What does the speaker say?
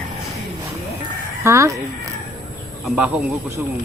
Ha? Ang baho mo kusog.